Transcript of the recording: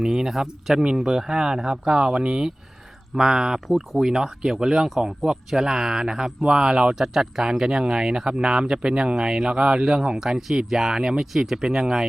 นี้นะครับจัดมินเบอร์5นะครับ ก็วันนี้ มาพูดคุยเนาะเกี่ยวกับเรื่องของพวกเชื้อรานะครับ ว่าเราจะจัดการกันยังไงนะครับ น้ำจะเป็นยังไง แล้วก็เรื่องของการฉีดยาเนี่ยไม่ฉีดจะเป็นยังไง